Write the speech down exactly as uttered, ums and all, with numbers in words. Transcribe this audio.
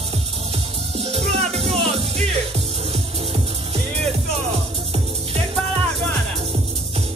Pro lado, pro outro. E... Isso! Tem que parar agora.